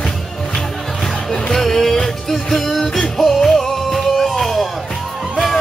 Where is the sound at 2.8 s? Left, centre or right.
Left.